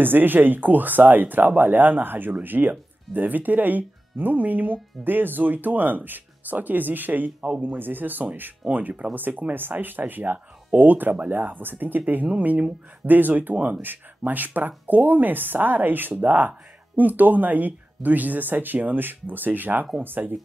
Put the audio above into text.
Deseja aí cursar e trabalhar na radiologia, deve ter aí no mínimo 18 anos. Só que existe aí algumas exceções, onde para você começar a estagiar ou trabalhar, você tem que ter no mínimo 18 anos. Mas para começar a estudar, em torno aí dos 17 anos, você já consegue.